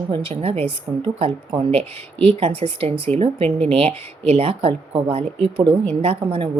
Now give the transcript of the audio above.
కొంచెంగా వేసుకుంటూ కలుపుకోండి. ఈ కన్సిస్టెన్సీలో పిండిని ఇలా కలుపుకోవాలి. ఇప్పుడు ఇందాక మనం